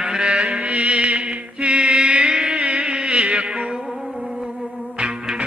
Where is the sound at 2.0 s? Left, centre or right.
Right.